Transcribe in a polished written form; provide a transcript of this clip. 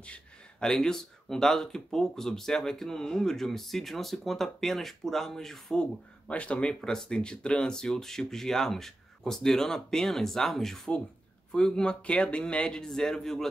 Além disso, um dado que poucos observam é que no número de homicídios não se conta apenas por armas de fogo, mas também por acidente de trânsito e outros tipos de armas. Considerando apenas armas de fogo, foi uma queda em média de 0,3